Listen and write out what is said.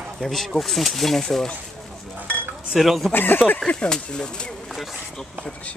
Я виж колко съм се донесъл аз. Сериозна подготовка. Абсолютно.